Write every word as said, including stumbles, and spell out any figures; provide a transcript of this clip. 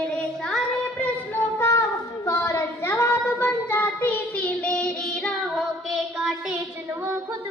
मेरे सारे प्रश्नों का फौरन जवाब बन जाती थी। मेरी राहों के कांटे चुन वो खुद।